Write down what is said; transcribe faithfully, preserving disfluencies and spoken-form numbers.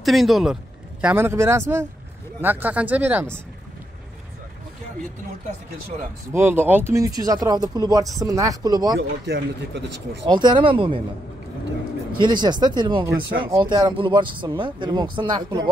Yetti ming dollar. Kamini qilib berasizmi? Naqdga qancha beramiz? Yettini o'rtasida kelishaveramiz. Bo'ldi. Olti ming uch yuz atrofida puli bor chiqsinmi? Naqd puli bor. Yo'q, olti yarimda tepada chiqaversin. Olti yarim ham bo'lmaymi? Kelishasizda, telefon qilishsa, olti yarim puli bor chiqsinmi? Telefon qilsa, naqd puli bor.